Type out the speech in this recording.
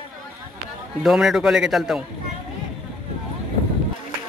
2 minute को लेके चलता हूँ।